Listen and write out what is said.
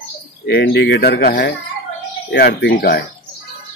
ये इंडिकेटर का है, ये अर्थिंग का है।